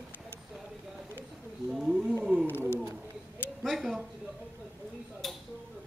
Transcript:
Ooh. Michael.